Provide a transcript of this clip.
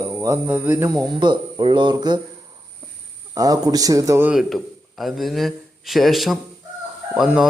വന്നതിന് മുമ്പ് ഉള്ളവർക്ക് ആ കുടിശ്ശിക തുക കിട്ടും. അതിന് ശേഷം വന്ന.